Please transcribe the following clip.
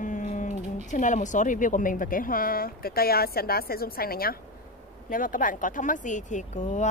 Trên đây là một số review của mình về cái cây sen đá Sedum xanh này nhá. Nếu mà các bạn có thắc mắc gì thì cứ